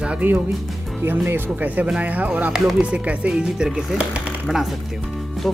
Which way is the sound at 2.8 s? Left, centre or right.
Centre.